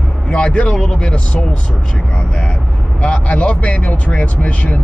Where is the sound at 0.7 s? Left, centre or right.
Left.